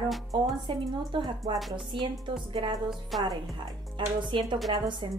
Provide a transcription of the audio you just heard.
11 minutos a 400 grados Fahrenheit, a 200 grados